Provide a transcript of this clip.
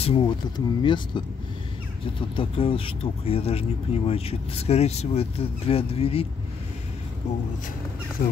Всему вот этому месту где-то вот такая вот штука. Я даже не понимаю, что это. Скорее всего, это для двери. Вот.